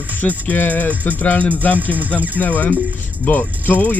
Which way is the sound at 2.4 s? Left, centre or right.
Left.